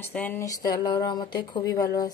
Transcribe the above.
আছেন? নিশ্চয় আল্লাহর রহমতে খুবই ভালো আছি।